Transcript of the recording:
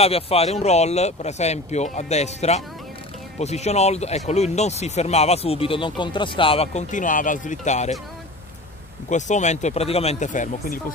A fare un roll, per esempio a destra, position hold, ecco, lui non si fermava subito, non contrastava, continuava a slittare. In questo momento è praticamente fermo, quindi il